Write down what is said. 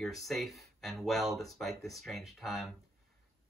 You're safe and well despite this strange time.